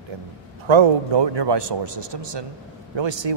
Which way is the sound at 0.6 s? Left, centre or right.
Right.